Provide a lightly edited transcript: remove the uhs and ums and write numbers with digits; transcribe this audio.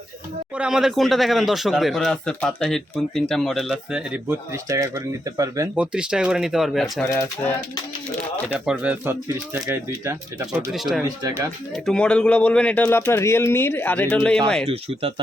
পরে আমাদের কোনটা দেখাবেন দর্শকদের? তারপরে আছে পাতা হেডফোন, তিনটা মডেল আছে, এটি 32 টাকা করে নিতে পারবেন। 32 টাকা করে নিতে পারবে। আচ্ছা। তারপরে আছে এটা পড়বে 36 টাকায় দুইটা, এটা পড়বে 36 টাকা। 40 টাকা। একটু মডেলগুলো বলবেন। এটা হলো আপনার রিয়েলমির আর এটা হলো এমআই। সুতা।